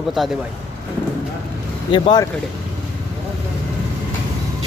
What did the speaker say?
बता दे भाई, ये बाहर खड़े।